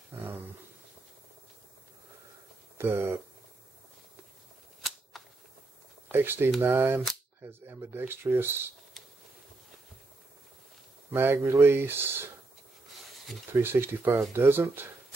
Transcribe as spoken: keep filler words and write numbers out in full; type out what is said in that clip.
Um, the X D nine has ambidextrous mag release. The three sixty-five doesn't.